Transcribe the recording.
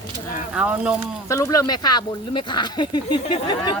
เอานม สรุปเริ่มแม่ค้าบนหรือแม่ขาย อ่า